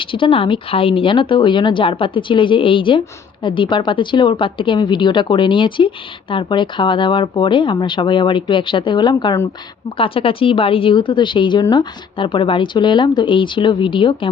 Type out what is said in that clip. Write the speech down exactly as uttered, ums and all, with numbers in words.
মিষ্টিটা না আমি খাইনি জানো তো, ওই জন্য যার পাতে ছিল যে এই যে দীপার পাতে ছিল, ওর পাত থেকে আমি ভিডিওটা করে নিয়েছি। তারপরে খাওয়া দাওয়ার পরে আমরা সবাই আবার একটু একসাথে হলাম, কারণ কাছাকাছি বাড়ি যেহেতু, তো সেই জন্য। তারপরে বাড়ি চলে এলাম। তো এই ছিল ভিডিও।